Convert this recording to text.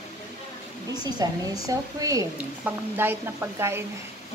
This is a miso cream. Pang diet na pagkain.